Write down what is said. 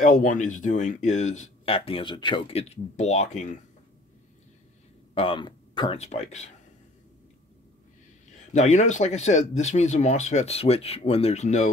L1 is doing is acting as a choke. It's blocking current spikes. Now, you notice, like I said, this means the MOSFET switch when there's no